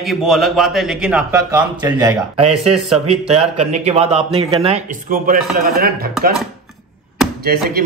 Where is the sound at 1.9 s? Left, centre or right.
Centre.